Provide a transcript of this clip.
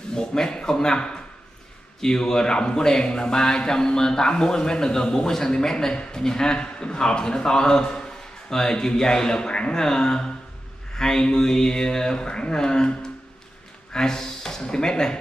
1m05. Chiều rộng của đèn là 384 m, là gần 40 cm đây cả nhà ha. Cái hộp thì nó to hơn. Rồi chiều dày là khoảng 20, khoảng 2 cm đây.